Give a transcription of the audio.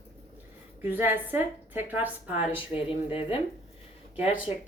Güzelse tekrar sipariş vereyim dedim. Gerçekten.